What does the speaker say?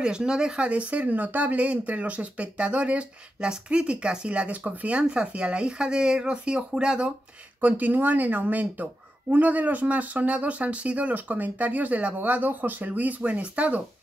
No deja de ser notable entre los espectadores, las críticas y la desconfianza hacia la hija de Rocío Jurado continúan en aumento. Uno de los más sonados han sido los comentarios del abogado José Luis Buenestado.